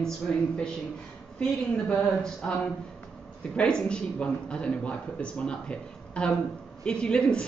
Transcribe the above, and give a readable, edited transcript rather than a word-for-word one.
Swimming, fishing, feeding the birds. The grazing sheep one, I don't know why I put this one up here. If you live in